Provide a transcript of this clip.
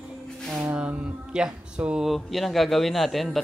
Yeah, so yun ang gagawin natin. But